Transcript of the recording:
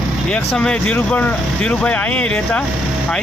એક સમયે ધીરુભાઈ અહીંયા રહેતા.